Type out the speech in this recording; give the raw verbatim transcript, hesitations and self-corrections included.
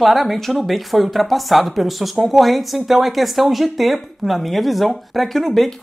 Claramente o Nubank foi ultrapassado pelos seus concorrentes, então é questão de tempo, na minha visão, para que o Nubank